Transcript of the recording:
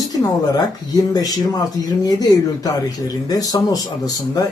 Timi olarak 25, 26, 27 Eylül tarihlerinde Samos Adası'nda.